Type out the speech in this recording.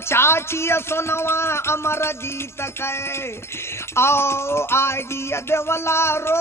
चाची सोनवा अमर जीत कै आओ आज देवला।